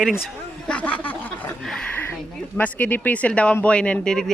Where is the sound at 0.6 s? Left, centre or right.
Centre.